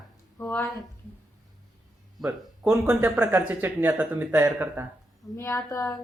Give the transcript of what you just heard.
हो, आहेत की. बर, कोणकोणत्या प्रकारच्या चटणी आता तुम्ही तयार करता? मी आता.